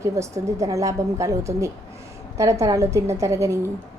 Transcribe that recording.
వస్తుంది. ధనలాభం కలుగుతుంది. తరతరాలు తిన్న తరగని.